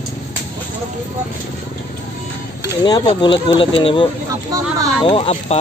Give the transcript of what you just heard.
Ini apa bulat-bulat ini, Bu? Apam. Oh, apa?